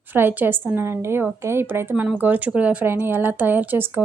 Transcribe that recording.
Fry చేస్తున్నానండి. Okay, ఇప్పుడైతే మనం గోరుచిక్కుడుకాయ ఫ్రైని ఎలా తయారు చేసుకోవాలి.